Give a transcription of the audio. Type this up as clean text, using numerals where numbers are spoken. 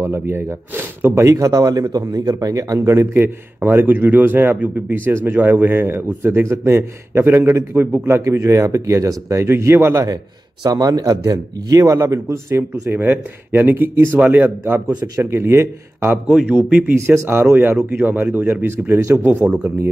वाला भी आएगा। तो बही खाता वाले में तो हम नहीं कर पाएंगे। अंक गणित के हमारे कुछ वीडियोस हैं, आप यूपीपीसीएस में जो आए हुए हैं उससे देख सकते हैं, या फिर अंक गणित की कोई बुक ला के भी जो है यहाँ पे किया जा सकता है। जो ये वाला है सामान्य अध्ययन, ये वाला बिल्कुल same to same है, यानी कि इस वाले आपको सेक्शन के लिए आपको UP PCS RO ARO की जो हमारी 2020 की प्लेलिस्ट है वो फॉलो करनी है।